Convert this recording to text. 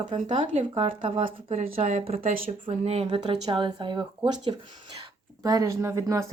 Пентаклів. Карта вас попереджає про те, щоб ви не витрачали зайвих коштів, бережно відносилися.